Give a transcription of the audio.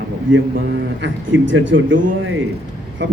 เยี่ยมมากอ่ะคิมเชิญชวนด้วย ครับ.